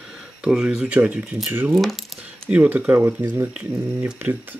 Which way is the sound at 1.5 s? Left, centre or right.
Right.